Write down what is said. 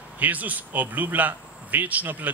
Jezus obljublja večno plačilo.